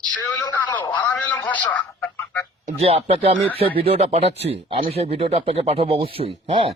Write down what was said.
সে হলো কালো আর আমি হলাম ফর্সা। যে আপনাকে আমি সেই ভিডিওটা পাঠাচ্ছি, আমি সেই ভিডিওটা আপনাকে পাঠাবো অবশ্যই। হ্যাঁ।